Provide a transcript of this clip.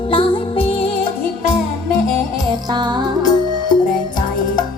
หลายปีที่แฟนเมตตา แรงใจ